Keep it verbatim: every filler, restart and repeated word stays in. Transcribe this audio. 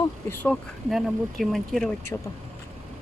Песок, наверное, будут ремонтировать что-то.